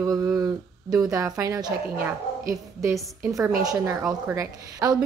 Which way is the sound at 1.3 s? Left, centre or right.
Right.